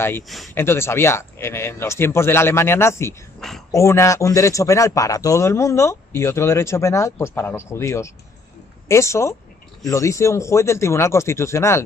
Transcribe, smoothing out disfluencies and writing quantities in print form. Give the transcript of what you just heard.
Ahí. Entonces había, en los tiempos de la Alemania nazi, un derecho penal para todo el mundo y otro derecho penal, pues, para los judíos. Eso lo dice un juez del Tribunal Constitucional.